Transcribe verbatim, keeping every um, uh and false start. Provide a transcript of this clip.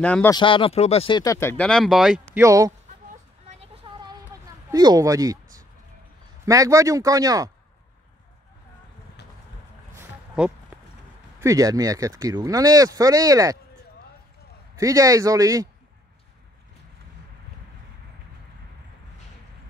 Nem vasárnapról beszéltetek? De nem baj. Jó. Jó vagy itt. Meg vagyunk, anya! Hopp. Figyeld, milyeket kirúg. Na nézd, föl élet! Figyelj, Zoli!